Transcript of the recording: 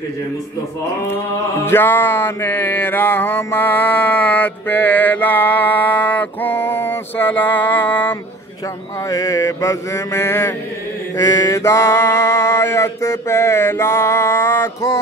मुस्तफ़ा जाने रहमत पे लाखों सलाम, शम्मे बज़्मे हिदायत पे लाखों।